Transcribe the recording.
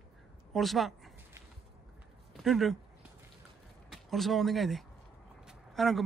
お留守番。ルンルン。お留守番お願いね。アラン君。